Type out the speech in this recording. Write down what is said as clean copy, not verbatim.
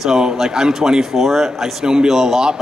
So like I'm 24, I snowmobile a lot, but